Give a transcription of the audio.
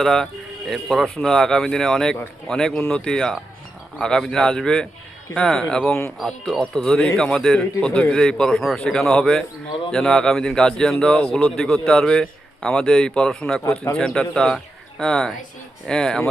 তারা এই পড়াশোনা আগামী দিনে অনেক অনেক উন্নতি আগামী দিনে আসবে। হ্যাঁ, এবং অত্যাধুনিক আমাদের পদ্ধতিতে এই পড়াশোনা শেখানো হবে, যেন আগামী দিন গার্জিয়ানরা উপলব্ধি করতে পারবে আমাদের এই পড়াশোনা কোচিং সেন্টারটা। হ্যাঁ।